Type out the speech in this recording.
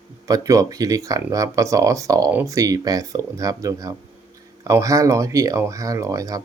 ประจวบคีรีขันธ์ครับพศ2480ครับดูครับ เอา500พี่เอา500ครับ